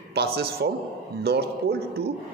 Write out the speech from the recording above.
Passes from north pole to